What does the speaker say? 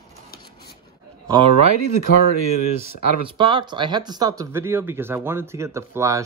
Alrighty, the car is out of its box. I had to stop the video because I wanted to get the flash.